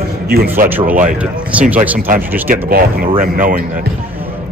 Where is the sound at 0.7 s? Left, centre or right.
Centre.